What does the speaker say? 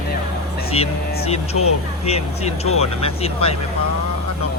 ซีนโชว์เพลงซีนโชว์นะแม่ซีนไฟแม่ป๊าดเนาะ